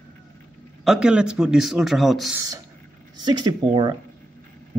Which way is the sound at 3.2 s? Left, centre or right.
Centre.